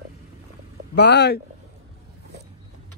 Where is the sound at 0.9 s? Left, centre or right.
Left.